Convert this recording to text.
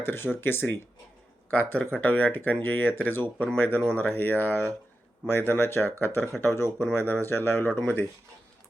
कात्रेश्वर केसरी कातर खटाव या ठिकाणी जे यात्रेचं ओपन मैदान होणार आहे, या मैदानाच्या कातर खटावच्या ओपन मैदानाच्या लाईव्ह लॉटमध्ये.